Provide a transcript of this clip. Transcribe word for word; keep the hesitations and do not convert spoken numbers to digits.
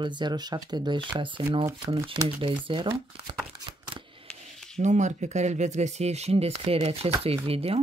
zero șapte doi șase nouă opt unu cinci doi zero, număr pe care îl veți găsi și în descrierea acestui video.